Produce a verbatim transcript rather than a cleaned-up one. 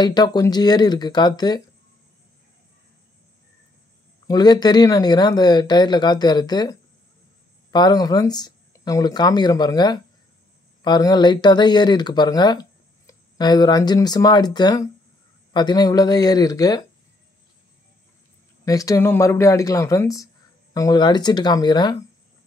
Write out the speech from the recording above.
லைட்டாக கொஞ்சம் ஏறி இருக்குது காற்று. உங்களுக்கே தெரியும் நினைக்கிறேன் அந்த டயரில் காற்று ஏறுது. பாருங்கள் ஃப்ரெண்ட்ஸ், நான் உங்களுக்கு காமிக்கிறேன் பாருங்கள். பாருங்கள், லைட்டாக தான் ஏறி இருக்குது பாருங்கள். நான் இது ஒரு அஞ்சு நிமிஷமாக அடித்தேன், பார்த்தீங்கன்னா இவ்வளோ தான் ஏறி இருக்குது. நெக்ஸ்ட்டு இன்னும் மறுபடியும் அடிக்கலாம் ஃப்ரெண்ட்ஸ். நான் உங்களுக்கு அடிச்சுட்டு காமிக்கிறேன்.